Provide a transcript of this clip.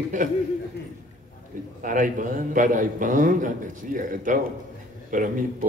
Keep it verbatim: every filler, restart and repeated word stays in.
Paraibano. Paraibano, então, para mim.